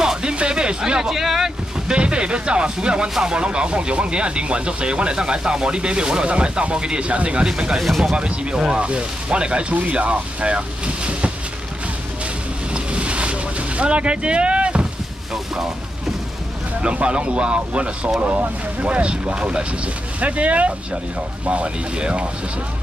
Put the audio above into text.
恁买马需要无？买马欲走啊，需要阮搭无拢共我讲者，阮今仔人员足济，阮会当共你搭无。你买马，阮会当共你搭无去你的车顶啊，你免家己嫌我到欲死欲活啊，阮会共你处理啦吼，系啊。来，开钱。都有够，200拢有啊，有阮就收咯，我就收啊，好来，谢谢。感谢你吼，麻烦你一下哦，谢谢。